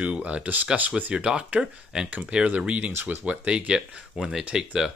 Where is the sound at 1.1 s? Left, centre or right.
Centre.